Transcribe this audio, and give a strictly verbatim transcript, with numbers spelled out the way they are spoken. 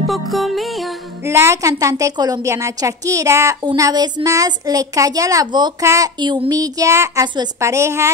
La cantante colombiana Shakira una vez más le calla la boca y humilla a su expareja.